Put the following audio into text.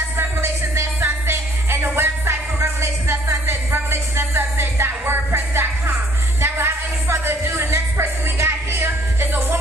Revelations at Sunset, and the website for Revelations at Sunset is revelationsatsunset.wordpress.com. Now, without any further ado, the next person we got here is a woman.